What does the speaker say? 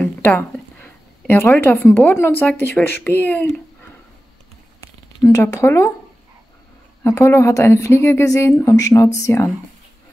Da. Er rollt auf den Boden und sagt, ich will spielen. Und Apollo? Apollo hat eine Fliege gesehen und schnauzt sie an.